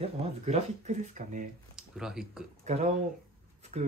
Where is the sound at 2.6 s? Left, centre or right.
Centre.